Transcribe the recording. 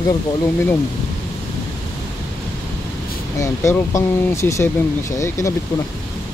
Ko aluminum. Ayan, pero pang C7 na siya. Eh, kinabit ko na.